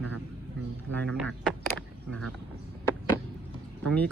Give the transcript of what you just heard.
นะครับไล่น้ำหนัก นะครับ ตรงนี้